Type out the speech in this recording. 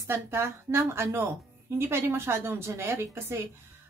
Ka ng ano. Hindi pwedeng masyadong generic kasi.